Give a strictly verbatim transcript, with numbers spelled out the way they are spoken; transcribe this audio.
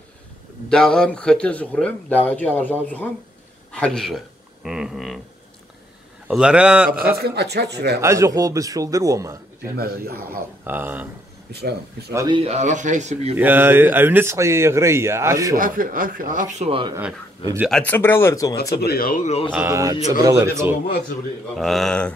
Дагъэм хэты зыхъурэм, дагъэкӏэ агъэжъагъэ зыхъурэм хьалыжъо. Лара Абхазскэм ачачра. Азыхъу бызшәа лдыруама? Ари арахь. Аҩныҵҟа иаӷреиа ашәума? Аԥсуа ашә. Аҵыбра ларҵома, аҵыбра? Аҵыбра ларҵо.